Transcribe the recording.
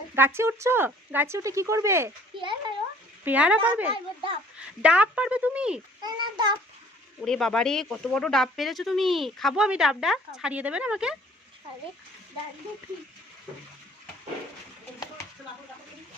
গাছে উঠছো? গাছে উঠে কি করবে? পেয়ারা পারবে? ডাব পারবে তুমি? ওরে বাবারে, কত বড় ডাব পেরেছো তুমি! খাবো আমি ডাবটা? ছাড়িয়ে দেবেন আমাকে?